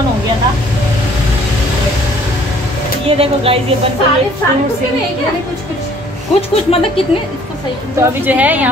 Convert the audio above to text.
हो गया था। ये देखो गाइस, ये बन गई कुछ कुछ, कुछ कुछ मतलब कितने इसको सही। तो अभी जो है यहाँ।